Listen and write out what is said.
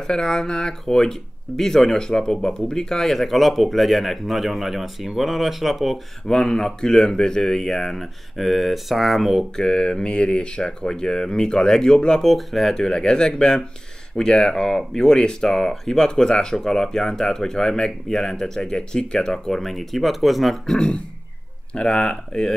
Preferálnák, hogy bizonyos lapokba publikálj, ezek a lapok legyenek nagyon-nagyon színvonalas lapok, vannak különböző ilyen számok, mérések, hogy mik a legjobb lapok, lehetőleg ezekben. Ugye a jó részt a hivatkozások alapján, tehát hogyha megjelentetsz egy-egy cikket, akkor mennyit hivatkoznak rá.